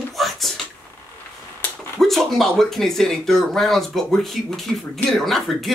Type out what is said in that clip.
What? We're talking about what can they say in their third rounds, but we keep forgetting, or not forgetting.